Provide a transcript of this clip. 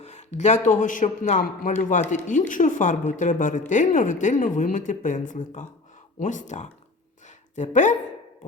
Для того, щоб нам малювати іншою фарбою, треба ретельно-ретельно вимити пензлика. Ось так. Тепер